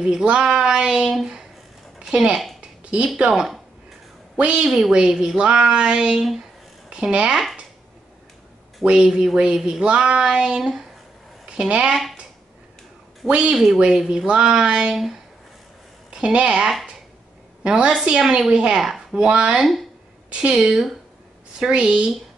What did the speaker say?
Line, connect. Keep going. Wavy, wavy line, connect. Wavy, wavy line, connect. Wavy, wavy line, connect. Now let's see how many we have. 1, 2, 3,